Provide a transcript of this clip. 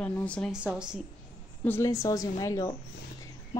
Uns lençolzinhos melhor.